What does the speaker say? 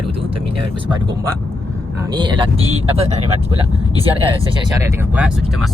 Tu, Terminal Bersepadu Gombak. Ha, ni LRT apa, LRT pula. ECRL, stesen ECRL tengah buat. So kita masuk.